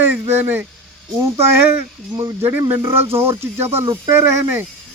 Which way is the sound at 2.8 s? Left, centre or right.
Right.